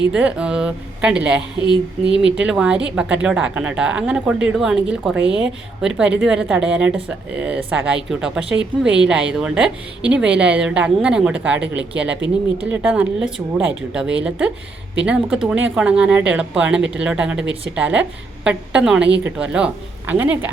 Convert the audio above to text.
ഇത് കണ്ടില്ലേ, ഈ മിറ്റൽ വാരി ബക്കറ്റിലോട്ടാക്കണം കേട്ടോ. അങ്ങനെ കൊണ്ടിടുവാണെങ്കിൽ കുറേ ഒരു പരിധി വരെ തടയാനായിട്ട് സഹായിക്കും കേട്ടോ. പക്ഷേ ഇപ്പം വെയിലായതുകൊണ്ട്, ഇനി വെയിലായതുകൊണ്ട് അങ്ങനെ അങ്ങോട്ട് കാട് കിളിക്കുകയല്ല. പിന്നെ മിറ്റലിട്ടാൽ നല്ല ചൂടായിരിക്കും കേട്ടോ വെയിലത്ത്. പിന്നെ നമുക്ക് തുണിയൊക്കെ ഉണങ്ങാനായിട്ട് എളുപ്പമാണ്. മിറ്റലിലോട്ട് അങ്ങോട്ട് വിരിച്ചിട്ടാൽ പെട്ടെന്ന് ഉണങ്ങി കിട്ടുമല്ലോ. അങ്ങനെ.